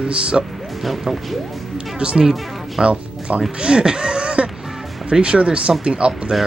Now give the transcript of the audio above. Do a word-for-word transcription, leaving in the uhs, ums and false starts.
Oh, no, no. Just need... Well, fine. I'm pretty sure there's something up there.